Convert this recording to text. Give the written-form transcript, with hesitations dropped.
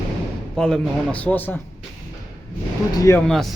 паливного насоса. Тут є у нас.